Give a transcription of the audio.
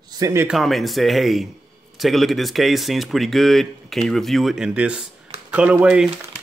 Sent me a comment and said, hey, take a look at this case. Seems pretty good. Can you review it in this colorway?